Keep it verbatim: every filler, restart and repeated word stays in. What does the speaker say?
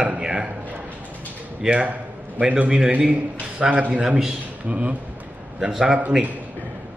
Sebenarnya ya, main domino ini sangat dinamis Mm-mm. dan sangat unik.